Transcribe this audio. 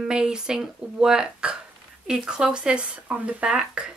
Amazing work. It closes on the back.